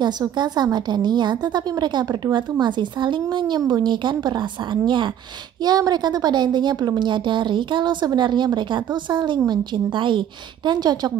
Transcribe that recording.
Suka sama Dania, tetapi mereka berdua tuh masih saling menyembunyikan perasaannya. Ya, mereka tuh pada intinya belum menyadari kalau sebenarnya mereka tuh saling mencintai dan cocok.